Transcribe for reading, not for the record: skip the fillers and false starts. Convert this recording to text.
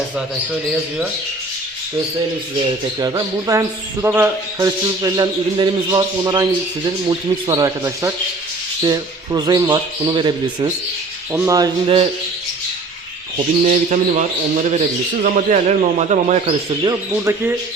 Zaten şöyle yazıyor. Gösterelim size tekrardan. Burada hem suda da karıştırılıp verilen ürünlerimiz var. Bunlar hangisidir? Multimix var arkadaşlar. İşte Prozain var. Bunu verebilirsiniz. Onun haricinde Hobin N vitamini var. Onları verebilirsiniz. Ama diğerleri normalde mamaya karıştırılıyor. Buradaki